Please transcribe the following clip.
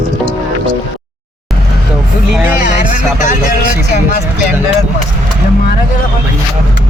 તો finally guys, આપણે લસ્સી પીએ છે બધા લોકો.